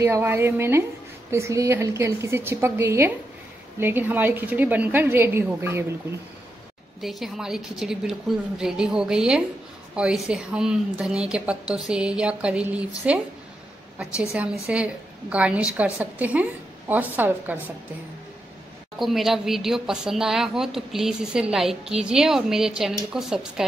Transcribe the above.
दिया हुआ है मैंने, तो इसलिए ये हल्की हल्की सी चिपक गई है, लेकिन हमारी खिचड़ी बनकर रेडी हो गई है बिल्कुल। देखिए हमारी खिचड़ी बिल्कुल रेडी हो गई है और इसे हम धनिए के पत्तों से या करी लीफ से अच्छे से हम इसे गार्निश कर सकते हैं और सर्व कर सकते हैं। आपको मेरा वीडियो पसंद आया हो तो प्लीज़ इसे लाइक कीजिए और मेरे चैनल को सब्सक्राइब।